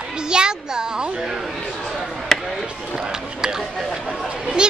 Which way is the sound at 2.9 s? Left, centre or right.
Centre.